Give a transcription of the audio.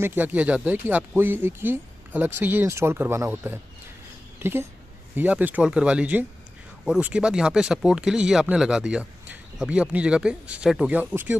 में क्या किया जाता है कि आपको ये एक ये अलग से ये इंस्टॉल करवाना होता है, ठीक है। ये आप इंस्टॉल करवा लीजिए और उसके बाद यहाँ पे सपोर्ट के लिए ये आपने लगा दिया। अब ये अपनी जगह पे सेट हो गया। उसके।